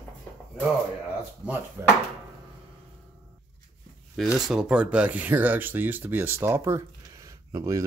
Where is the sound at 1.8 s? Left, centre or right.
Centre.